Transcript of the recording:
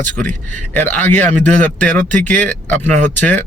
করি। এর আগে আমি 2013 থেকে আপনার হচ্ছে